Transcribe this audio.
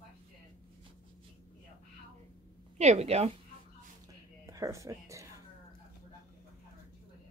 Here we go. Perfect.